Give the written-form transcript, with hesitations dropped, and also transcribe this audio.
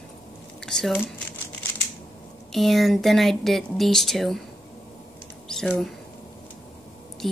So, and then I did these two. So,